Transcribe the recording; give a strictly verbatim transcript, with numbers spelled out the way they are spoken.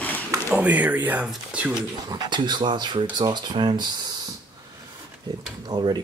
Over here you have two, two slots for exhaust fans. It already